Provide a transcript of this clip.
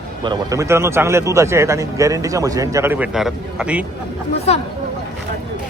बरोबर. तर मित्रांनो, चांगल्या दुधाचे आहेत आणि गॅरंटीच्या म्हशी यांच्याकडे भेटणार आहेत. आता ही? मसाम.